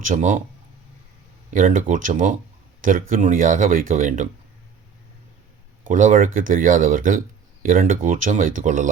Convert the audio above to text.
கூர்ச்சமோ 2 கூர்ச்சமோ தெற்கு நுனியாக வைக்க வேண்டும். குலவழக்கு தெரியாதவர்கள் 2 கூர்ச்சம் வைத்துக் கொள்ளலாம்.